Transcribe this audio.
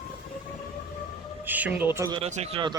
Şimdi otogara tekrardan